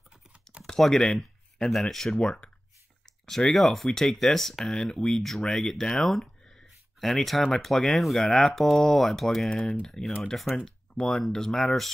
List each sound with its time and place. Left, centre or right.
0.7 s speech: centre
6.0 s a sound: centre
7.5 s speech: centre
9.5 s speech: left; by 11.9 s centre